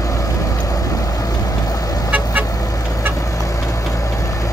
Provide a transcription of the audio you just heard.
(no speech)